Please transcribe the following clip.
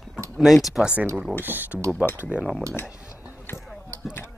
90% will wish to go back to their normal life.